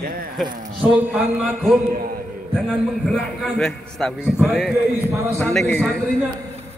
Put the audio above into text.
Sultan Agung dengan menggerakkan sebagai para santri-santrinya.